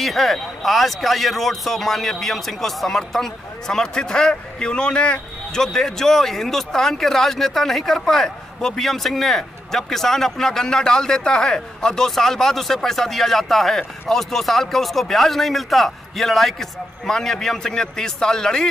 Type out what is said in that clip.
है। आज का ये रोड शो माननीय बीएम सिंह को समर्थित है कि उन्होंने जो हिंदुस्तान के राजनेता नहीं कर पाए, वो बीएम सिंह ने, जब किसान अपना गन्ना डाल देता है और 2 साल बाद उसे पैसा दिया जाता है और उस 2 साल का उसको ब्याज नहीं मिलता, ये लड़ाई किस माननीय बीएम सिंह ने 30 साल लड़ी।